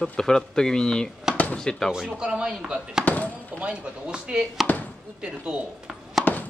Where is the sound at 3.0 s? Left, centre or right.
Left.